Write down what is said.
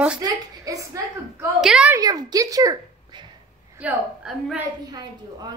It's like a ghost. Get out of your, get your. Yo, I'm right behind you. On.